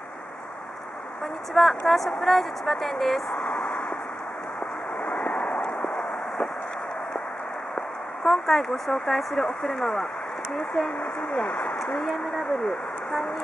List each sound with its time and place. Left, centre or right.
1.5 s a woman's voice: centre
3.4 s a sound: left
5.0 s vehicle: left
7.7 s a sound: centre
9.3 s speech: centre
11.3 s speech: left
12.0 s a woman's voice: centre